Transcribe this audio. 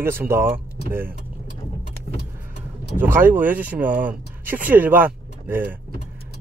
드리겠습니다. 네. 좀 가입을 해주시면 십시일반, 네.